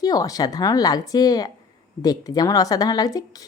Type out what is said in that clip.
কি অসাধারণ লাগছে দেখতে, যেমন অসাধারণ লাগছে।